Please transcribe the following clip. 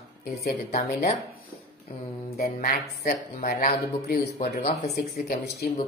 இது சேர்த்து தமிழ், தென் மேக்ஸ், இந்த மாதிரிலாம் வந்து புக் ரிவ்யூஸ் போட்டிருக்கோம். Physics, chemistry book.